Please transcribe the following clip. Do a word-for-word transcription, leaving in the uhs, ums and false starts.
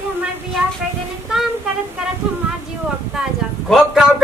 हमार बियाह कर देने, काम करत करत हमार जीव अकता जाता। खूब काम।